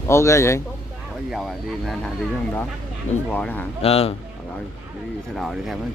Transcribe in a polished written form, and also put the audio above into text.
Ok vậy. Có gì đâu à, đi lên đi xuống đó. Đúng rồi đó hả? Ờ. Rồi đi xe đò đi theo.